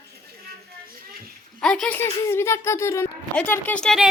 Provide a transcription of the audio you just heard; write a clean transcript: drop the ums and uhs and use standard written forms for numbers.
Arkadaşlar, siz bir dakika durun. Evet arkadaşlar.